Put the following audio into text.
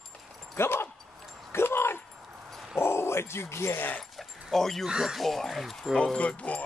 Come on. Come on. Oh, what'd you get? Oh, you good boy. Oh, good boy.